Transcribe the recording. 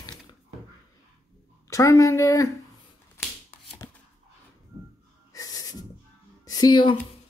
Charmander, Seel.